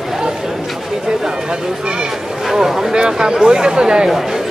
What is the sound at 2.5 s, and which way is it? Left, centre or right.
Boat, centre.